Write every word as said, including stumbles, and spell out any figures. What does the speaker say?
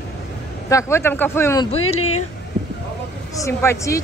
Так, в этом кафе мы были. Симпатично.